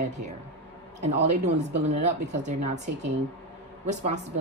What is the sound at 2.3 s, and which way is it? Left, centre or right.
Speech, right.